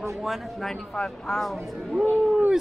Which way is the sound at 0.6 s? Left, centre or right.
Centre.